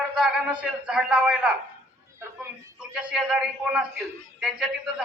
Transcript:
जागा नसेल झाड लावायला तर तुमच्या शेजारी कोण असतील त्यांच्या तिथं.